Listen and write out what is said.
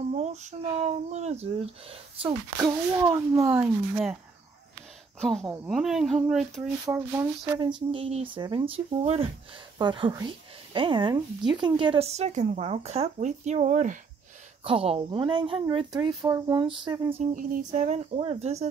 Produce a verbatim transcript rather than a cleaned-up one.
Promotional limited, so go online now. Call one eight hundred, three four one, one seven eight seven to order. But hurry, and you can get a second Wow Cup with your order. Call one eight hundred, three four one, one seven eight seven or visit